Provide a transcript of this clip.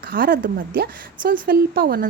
ಖಾರದ ಮಧ್ಯ ಸ್ವಲ್ಪ ಸ್ವಲ್ಪ ಒಂದೊಂದು.